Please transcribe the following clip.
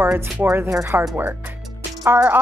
Awards for their hard work. Our